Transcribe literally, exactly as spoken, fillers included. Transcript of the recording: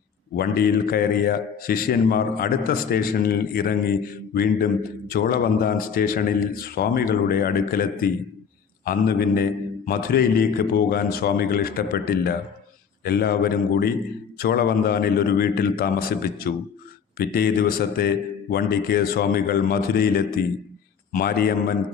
വണ്ടിയിൽ കയറിയ ശിഷ്യന്മാർ അടുത്ത സ്റ്റേഷനിൽ ഇറങ്ങി വീണ്ടും ചോളവന്താൻ സ്റ്റേഷനിൽ സ്വാമികളുടെ അടുക്കലെത്തി. അന്നു പിന്നെ മധുരയിലേക്ക് പോകാൻ സ്വാമികൾ ഇഷ്ടപ്പെട്ടില്ല. എല്ലാവരും കൂടി ചോളവന്താനിൽ ഒരു വീട്ടിൽ താമസിപ്പിച്ചു. പിറ്റേ ദിവസത്തെ വണ്ടിക്ക് സ്വാമികൾ മധുരയിലെത്തി. മാരിയമ്മൻ.